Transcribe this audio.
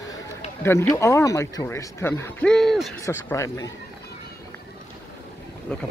Then you are my tourist, and please subscribe me. Look.